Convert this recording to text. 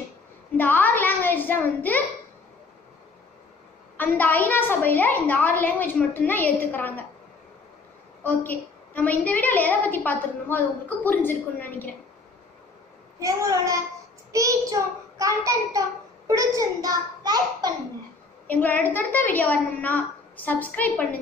இந்த 6 லாங்குவேஜ் தான் வந்து அந்த ஐநா சபையில் இந்த 6 லாங்குவேஜ் மட்டும்தான் ஏற்றுக்கிறாங்க. ஓகே, நம்ம இந்த வீடியோவில் எதை பற்றி பார்த்துருந்தோமோ அது உங்களுக்கு புரிஞ்சிருக்கும்னு நினைக்கிறேன். எங்களோட ஸ்பீச்சும் கண்டென்ட்டும் பிடிச்சிருந்தா லைக் பண்ணுங்க. எங்களோட அடுத்தடுத்த வீடியோ வரணும்னா சப்ஸ்கிரைப் பண்ணுங்க.